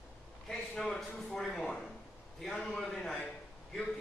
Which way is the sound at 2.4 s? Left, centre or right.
Centre.